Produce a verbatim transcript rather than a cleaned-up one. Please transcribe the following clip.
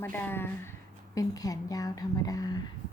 มดา เป็นแขนยาวธรรมดา